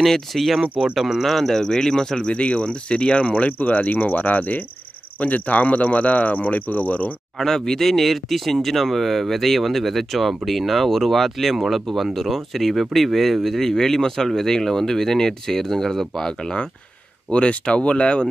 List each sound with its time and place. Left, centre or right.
0.3 s speech: centre
0.9 s speech: centre
1.2 s speech: centre
2.2 s speech: left
7.3 s speech: centre
17.3 s speech: left